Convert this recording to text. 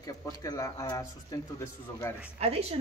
Que aporte al sustento de sus hogares.